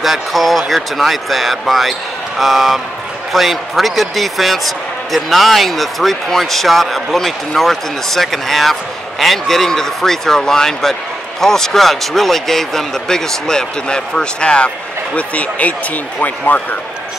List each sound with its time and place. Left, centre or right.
0.0 s speech: centre; by 16.6 s left